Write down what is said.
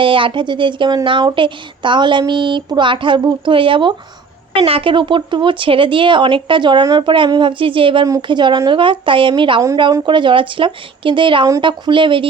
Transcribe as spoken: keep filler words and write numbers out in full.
এই আঠা যদি আজকে আমার না ওঠে তাহলে আমি পুরো আঠার ভূত হয়ে যাব। নাকের উপর টুপর ছেড়ে দিয়ে অনেকটা জড়ানোর পরে আমি ভাবছি যে এবার মুখে জড়ানো, তাই আমি রাউন্ড রাউন্ড করে জড়াচ্ছিলাম, কিন্তু এই রাউন্ডটা খুলে বেরিয়ে।